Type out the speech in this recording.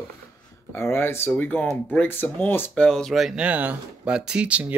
All right, so we're going to break some more spells right now by teaching you.